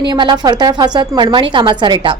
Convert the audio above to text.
नियमाला फरतळ फासत मनमानी कामाचा रेटा.